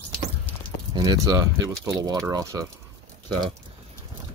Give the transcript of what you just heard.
And it was full of water also. So.